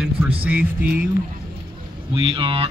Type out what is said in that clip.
For safety, we are.